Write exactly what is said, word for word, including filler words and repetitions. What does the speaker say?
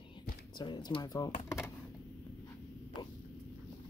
Sorry, that's my fault.